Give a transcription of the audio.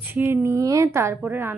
গুছিয়ে নিয়ে তারপরে।